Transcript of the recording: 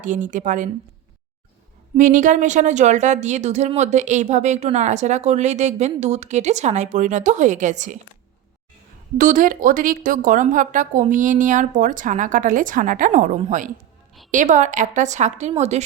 নিতে পারেন। ভিনিগার মেশানো জলটা দিয়ে দুধের মধ্যে এইভাবে একটু নাড়াচাড়া করলেই দেখবেন দুধ কেটে ছানায় পরিণত হয়ে গেছে। দুধের অতিরিক্ত গরম ভাবটা কমিয়ে নেওয়ার পর ছানা কাটালে ছানাটা নরম হয়। এবার একটা ছাঁকনির মধ্যে।